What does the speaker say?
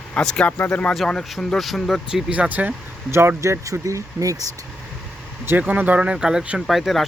আজকে আপনাদের মাঝে অনেক সুন্দর সুন্দর থ্রি পিস আছে, জর্জেট সুতি মিক্সড, যে কোনো ধরনের কালেকশন পাইতে।